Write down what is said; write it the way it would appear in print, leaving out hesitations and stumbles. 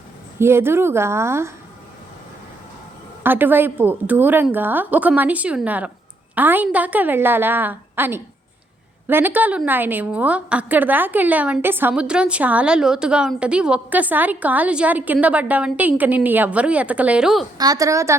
ఎదురుగా అటువైపు దూరంగా ఒక మనిషి ఉన్నారు, ఆయన దాకా వెళ్ళాలా అని. వెనకాలన్న ఆయనేమో అక్కడ దాకా వెళ్ళావంటే సముద్రం చాలా లోతుగా ఉంటుంది, ఒక్కసారి కాలు జారి కింద పడ్డావంటే ఇంక నిన్ను ఎవ్వరూ ఎతకలేరు. ఆ తర్వాత.